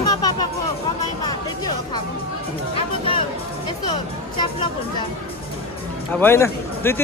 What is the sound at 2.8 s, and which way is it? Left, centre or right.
Speech, centre.